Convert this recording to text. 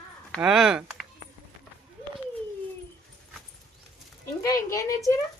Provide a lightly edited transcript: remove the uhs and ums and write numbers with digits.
ఇంకా ఇంకేం తెచ్చిరా?